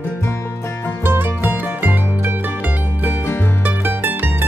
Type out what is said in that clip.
(no speech)